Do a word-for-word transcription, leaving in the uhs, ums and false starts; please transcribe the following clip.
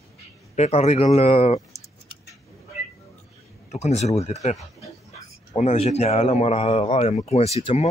دقيقة الرجال، دوك نزل ولدي دقيقة. وأنا جاتني علامة راه غاية مكوانسي تما.